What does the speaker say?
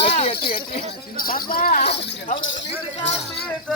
பாப்பா, அவங்க வீட்டுக்காரரு.